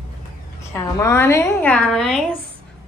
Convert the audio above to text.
Come on in, guys.